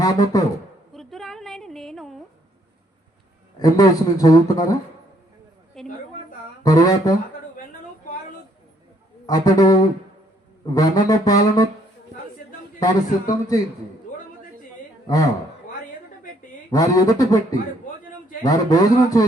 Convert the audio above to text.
అబ్రహాముతో. వృద్ధురాలునైన నేను. 8వ వచనం చదువుతున్నారా? 8. తరువాత అతడు వెన్నను పాలను అతడు వెన్నను పాలను తాను సిద్ధం చేయించి దూడము తెచ్చి వారి ఎదుట పెట్టి వారి ఎదుట పెట్టి వారి భోజనం వారి భోజనం.